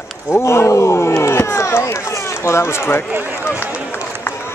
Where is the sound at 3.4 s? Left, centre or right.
Left.